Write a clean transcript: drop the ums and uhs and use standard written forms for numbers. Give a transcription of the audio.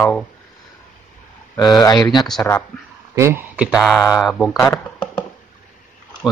Airnya keserap. Oke, kita bongkar.